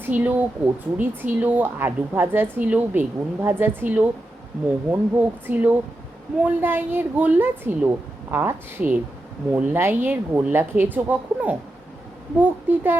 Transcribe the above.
ছিল, কচুরি ছিল, আলু ভাজা ছিল, বেগুন ভাজা ছিল, মোহনভোগ ছিল, মোলনাইয়ের গোল্লা ছিল 8 সের। মোলনাইয়ের গোল্লা খেয়েছো কখনো? বক্তৃতার।